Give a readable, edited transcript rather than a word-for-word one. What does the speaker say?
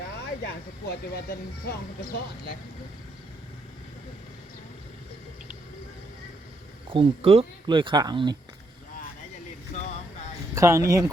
อย่างสะกวดจนว่าจนช่องกระสอนเลย คุงกึกเลยข้างนี่ ข้างนี้แฮง